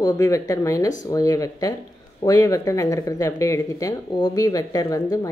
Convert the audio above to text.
OB vector minus OA vector. OA vector அங்கே இருக்கிறத அப்படியே எழுதிட்டேன். ஓபி வெக்டர் வந்து.